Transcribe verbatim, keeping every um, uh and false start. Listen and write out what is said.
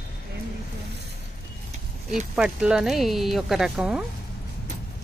ఈ పట్టులోనే ఈ యొక్క రకం.